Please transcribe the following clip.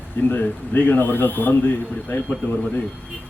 இன்று ரீகன் அவர்கள் தொடர்ந்து இப்படி செயல்பட்டு வருவது.